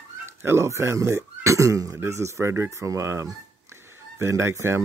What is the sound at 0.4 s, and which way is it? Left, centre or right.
Speech, right.